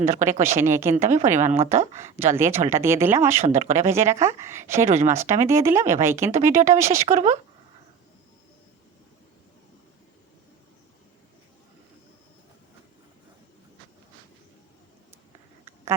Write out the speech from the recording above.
সুন্দর করে কষিয়ে নিয়ে কিন্তু আমি পরিমাণ মতো জল দিয়ে ঝোলটা দিয়ে দিলাম। আর সুন্দর করে ভেজে রাখা সেই রুই মাছটা আমি দিয়ে দিলাম। এভাবেই কিন্তু ভিডিওটা আমি শেষ করব।